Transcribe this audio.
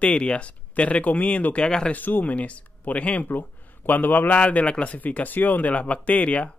Te recomiendo que hagas resúmenes. Por ejemplo, cuando va a hablar de la clasificación de las bacterias,